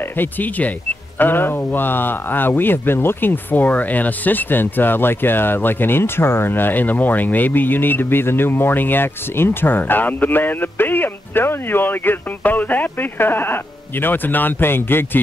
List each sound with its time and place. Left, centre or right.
0.2 s a man's voice: left